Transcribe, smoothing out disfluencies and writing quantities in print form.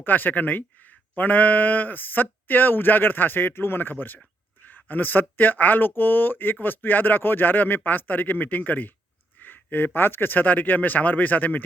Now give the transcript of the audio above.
રોકાશે કે નહીં, પણ સત્ય ઉજાગર થશે એટલું મને ખબર છે. અને સત્ય આ લોકો એક વસ્તુ યાદ રાખો, જ્યારે અમે 5 તારીખે મિટિંગ કરી, એ 5 કે 6 તારીખે અમે શામરભાઈ સાથે મિટિંગ.